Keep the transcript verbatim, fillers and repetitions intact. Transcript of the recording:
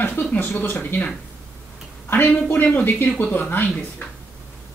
一つの仕事しかできないんです。あれもこれもできることはないんですよ。